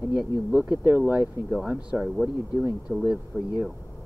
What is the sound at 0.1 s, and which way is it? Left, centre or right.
Speech, centre.